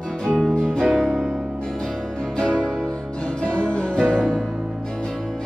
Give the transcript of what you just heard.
Tak tahu.